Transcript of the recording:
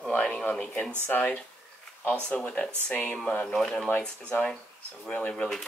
Lining on the inside, also with that same Northern Lights design. So really, really